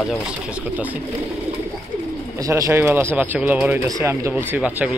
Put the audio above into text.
বাজে অবস্থা ফেস করতেছি। এছাড়া সবাই ভালো আছে, বাচ্চাগুলো বড় হইতেছে। আমি তো বলছি বাচ্চাগুলো।